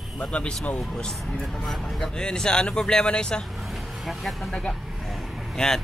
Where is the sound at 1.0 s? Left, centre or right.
Centre.